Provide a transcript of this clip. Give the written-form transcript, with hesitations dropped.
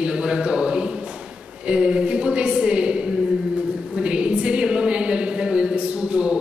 Laboratori, che potesse, come dire, inserirlo meglio all'interno del tessuto.